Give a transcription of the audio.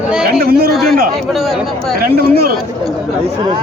രണ്ട് 300 കൂട്ടിയുണ്ടോ? രണ്ട് 300.